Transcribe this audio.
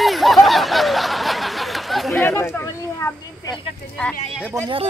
मेरा नाम तोरी है, हम भी का चैनल में आया है।